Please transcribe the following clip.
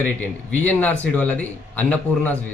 Variety అండి. VNR seed వాళ్ళది అన్నపూర్ణ.